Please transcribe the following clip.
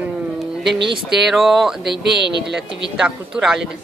Del Ministero dei Beni, delle Attività Culturali e del